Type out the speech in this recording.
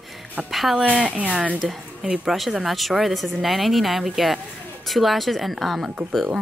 A palette and maybe brushes, I'm not sure. This is $9.99. We get 2 lashes and glue.